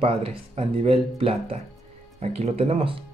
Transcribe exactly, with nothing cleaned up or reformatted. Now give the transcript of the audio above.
Padres a nivel plata. Aquí lo tenemos.